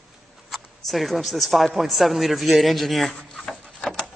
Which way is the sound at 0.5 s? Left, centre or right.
Centre.